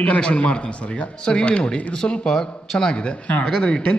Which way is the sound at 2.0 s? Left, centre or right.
Left.